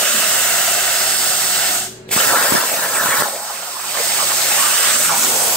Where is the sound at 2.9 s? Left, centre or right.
Centre.